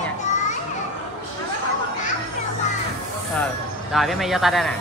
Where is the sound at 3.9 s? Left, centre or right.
Centre.